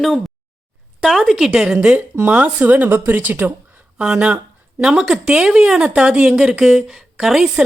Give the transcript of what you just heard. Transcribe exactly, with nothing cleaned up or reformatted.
தாது கிட்ட இருந்து மாசுவை நம்ம பிரிச்சிட்டோம். ஆனால் நமக்கு தேவையான தாது எங்கே இருக்குது? கரைசல்.